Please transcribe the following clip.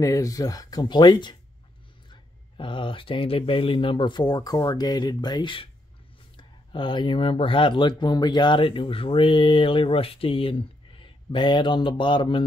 Is complete. Stanley Bailey number 4 corrugated base. You remember how it looked when we got it? It was really rusty and bad on the bottom and